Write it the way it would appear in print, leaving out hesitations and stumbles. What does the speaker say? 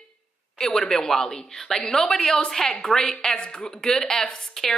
it would have been Wally. Like, nobody else had great as good as